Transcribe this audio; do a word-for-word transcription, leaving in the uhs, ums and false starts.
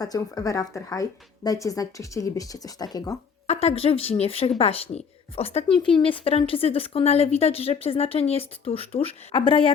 W Ever After High. Dajcie znać, czy chcielibyście coś takiego. A także w Zimie Wszechbaśni. W ostatnim filmie z franczyzy doskonale widać, że przeznaczenie jest tuż, tuż, a Briar.